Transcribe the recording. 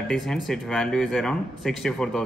30 cents. Its value is around 64,000.